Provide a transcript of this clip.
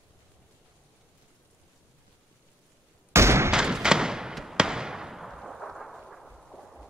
(no speech)